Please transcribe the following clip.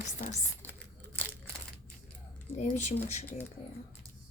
Stars. Ne biçim açılıyor bu ya?